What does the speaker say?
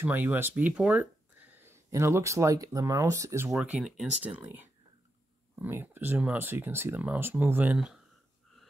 To my USB port, and it looks like the mouse is working instantly. Let me zoom out so you can see the mouse moving.